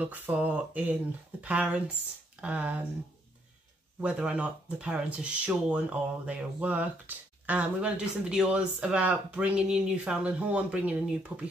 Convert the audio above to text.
Look for in the parents, whether or not the parents are shorn or they are worked. We want to do some videos about bringing your Newfoundland home, bringing a new puppy.